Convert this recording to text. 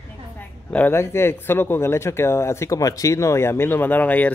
Exacto. La verdad es que solo con el hecho que así como a Chino y a mí nos mandaron ayer.